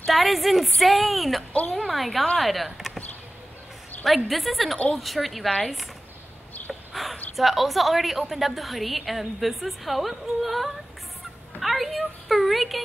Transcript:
That is insane! Oh my god. Like, this is an old shirt, you guys. So I also already opened up the hoodie and this is how it looks. Are you freaking